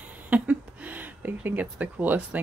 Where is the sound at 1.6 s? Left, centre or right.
Right.